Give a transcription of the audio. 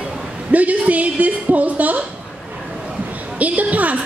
Do you see this poster? In the past,